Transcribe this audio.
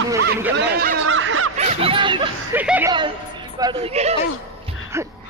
We're gonna get Yes! Yes! We finally did it.